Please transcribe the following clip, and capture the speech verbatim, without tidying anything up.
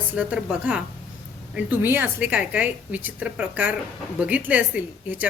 असलं तर बघा. आणि तुम्ही असले काय काय विचित्र प्रकार बघितले असतील ह्याच्या.